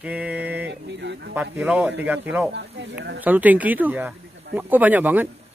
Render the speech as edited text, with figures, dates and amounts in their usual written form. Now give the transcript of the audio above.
4 kilo, 3 kilo. Satu tangki itu? Iya. Kok banyak banget?